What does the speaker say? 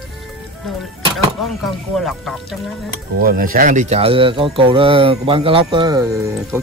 Đâu có con cua lọt tọt trong đó nữa. Cua này sáng anh đi chợ có cô đó, cô bán cá lóc đó, cô.